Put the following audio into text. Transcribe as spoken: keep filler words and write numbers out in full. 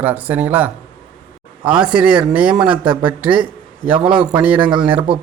சரிங்களா? ஆசிரியர் நியமனத்தை பற்றி எவ்வளவு பணியிடங்கள் நிரப்ப.